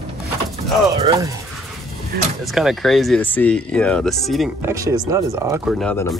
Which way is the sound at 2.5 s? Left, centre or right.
Centre.